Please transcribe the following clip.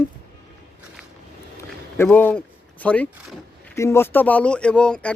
এবং সরি 3 বস্তা বালু এবং 1।